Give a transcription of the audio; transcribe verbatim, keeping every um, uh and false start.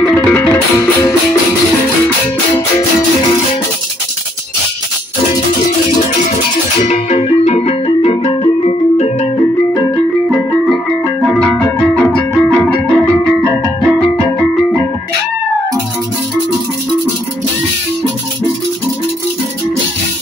(no speech)